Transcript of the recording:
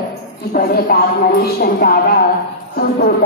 कि बड़े भाग मनुष्य तन पावा, तू।